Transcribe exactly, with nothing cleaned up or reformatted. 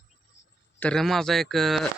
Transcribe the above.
तर माझा एक.